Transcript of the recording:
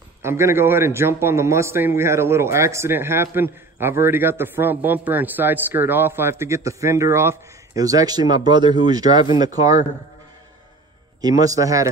I'm gonna go ahead and jump on the Mustang. We had a little accident happen. I've already got the front bumper and side skirt off. I have to get the fender off. It was actually my brother who was driving the car. He must have had a